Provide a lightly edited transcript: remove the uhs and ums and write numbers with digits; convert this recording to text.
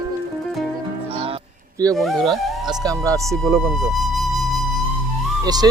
প্রিয় বন্ধুরা, আজকে আমরা আসছি গোলকগঞ্জ। এসে।